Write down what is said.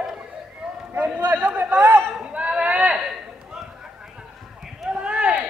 Kèm người không kịp bóng.